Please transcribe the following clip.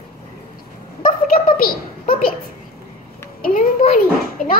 Don't forget puppy, puppets, and then Bonnie, and